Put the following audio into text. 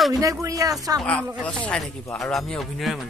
অভিনয় কৰি আছো, আপোনালোকে চাই থাকিব আৰু আমি অভিনয়ৰ মানুহ।